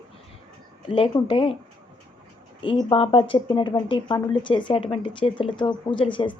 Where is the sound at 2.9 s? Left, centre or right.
Left.